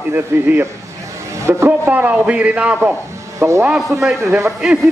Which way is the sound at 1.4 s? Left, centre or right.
Right.